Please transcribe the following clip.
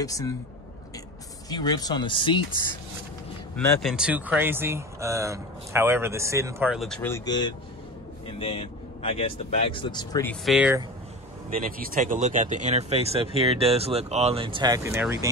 And a few rips on the seats, nothing too crazy. However, the sitting part looks really good. And then I guess the backs looks pretty fair. Then if you take a look at the interface up here, it does look all intact and everything.